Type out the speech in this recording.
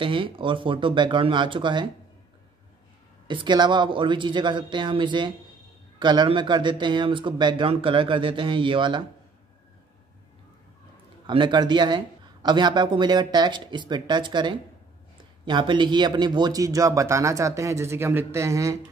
हैं और photo background में आ चुका है। इसके अलावा आप और भी चीज़ें कर सकते हैं। हम इसे कलर में कर देते हैं, हम इसको बैकग्राउंड कलर कर देते हैं, ये वाला हमने कर दिया है। अब यहाँ पे आपको मिलेगा टेक्स्ट, इस पर टच करें। यहाँ पे लिखिए अपनी वो चीज़ जो आप बताना चाहते हैं, जैसे कि हम लिखते हैं।